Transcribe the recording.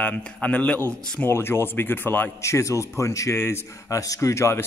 And the little smaller jaws will be good for like chisels, punches, screwdrivers.